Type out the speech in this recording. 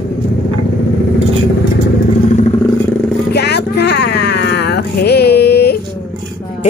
Ciao, ciao. Hey.